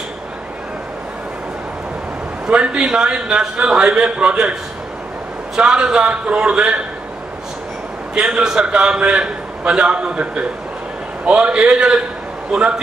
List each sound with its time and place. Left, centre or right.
2.5 s a man's voice: centre
5.6 s a man's voice: centre
8.1 s a man's voice: centre